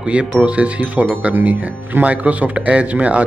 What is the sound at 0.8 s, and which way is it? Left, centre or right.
Speech, right.